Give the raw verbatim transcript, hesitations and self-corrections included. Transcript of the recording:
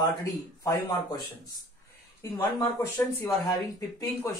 Part D, five mark questions. In one mark questions, you are having fifteen questions.